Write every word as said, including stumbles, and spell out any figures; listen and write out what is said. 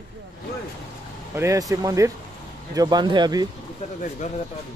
और ये है शिव मंदिर जो बंद है अभी।